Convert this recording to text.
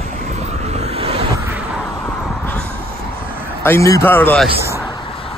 A new paradise.